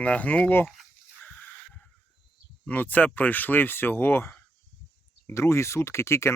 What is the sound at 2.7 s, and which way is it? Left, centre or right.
Speech, left.